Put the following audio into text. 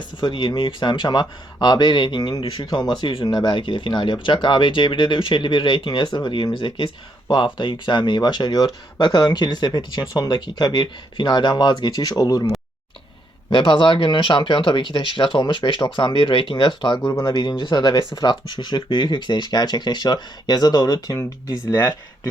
0.20 yükselmiş ama AB reytinginin düşük olması yüzünden belki de final yapacak. ABC1'de de 3.51 reytingle 0.28 bu hafta yükselmeyi başarıyor. Bakalım Kirli Sepet için son dakika bir finalden vazgeçiş olur mu? Ve pazar gününün şampiyon tabii ki teşkilat olmuş, 5.91 reytingle total grubuna birinci sırada ve 0.63'lük büyük yükseliş gerçekleşiyor. Yaza doğru tüm diziler.